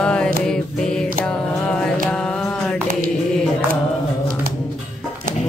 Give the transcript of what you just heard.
पे डाला डेरा।